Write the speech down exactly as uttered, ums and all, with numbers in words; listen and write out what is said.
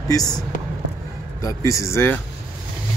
Piece, that piece is there.